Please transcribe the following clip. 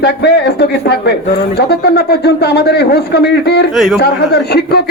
থাকবে, স্থগিত থাকবে যতক্ষণ না পর্যন্ত আমাদের এই হোস্ট কমিউনিটির 4000 শিক্ষক।